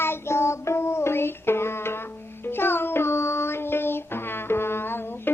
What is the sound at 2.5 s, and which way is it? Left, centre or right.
Child singing, left.